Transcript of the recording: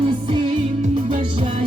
Усім бажаю.